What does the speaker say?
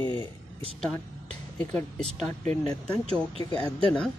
Start එක start වෙන්නේ නැත්නම් චෝක් එක ඇද්ද නම්.